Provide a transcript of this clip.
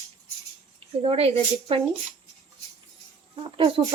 இதோட இதை டிப் பண்ணி சாப்பிட்டா சூப்பர்.